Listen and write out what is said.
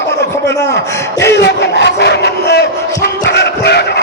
হবে না। এইরকম অকর্মণ্য সন্তানের প্রয়োজন।